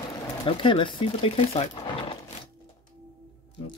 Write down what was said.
Okay, let's see what they taste like.